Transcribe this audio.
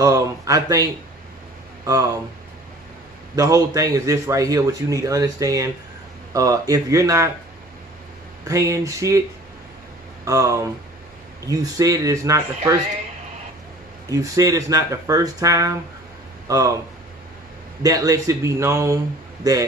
I think the whole thing is this right here, what you need to understand. If you're not paying shit, you said it's not the first. You said it's not the first time. That lets it be known that